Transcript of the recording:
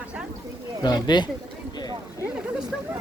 Grabe.